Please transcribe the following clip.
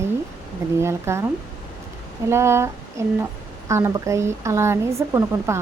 ధనియాల కారం, ఇలా ఎన్నో ఆనపకాయ అలా అనేసి కొన్ని కొన్ని.